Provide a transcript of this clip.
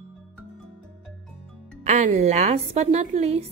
And last but not least,